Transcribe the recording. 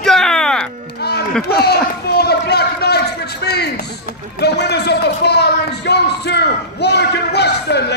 Yeah! And one for the Black Knights, which means the winners of the firings goes to Warwick and Weston.